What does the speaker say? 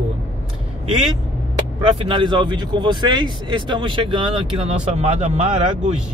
E para finalizar o vídeo com vocês, estamos chegando aqui na nossa amada Maragogi.